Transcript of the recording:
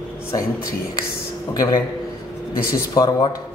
Sin 3x. Okay friend, this is for what?